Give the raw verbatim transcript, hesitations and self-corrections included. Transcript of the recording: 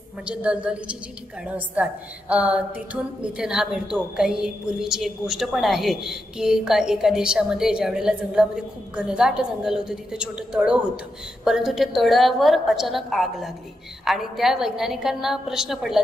म्हणजे दलदलीची जी ठिकाणं असतात तिथून मिथेन हा मिळतो. काही पूर्वीची एक गोष्ट पण आहे की एका एका देशामध्ये ज्यावेळेला जंगलामध्ये खूप घनदाट जंगल होतं, तिथे छोटं तळं होतं, परंतु त्या तळ्यावर अचानक आग लागली आणि त्या वैज्ञानिकांना प्रश्न पडला.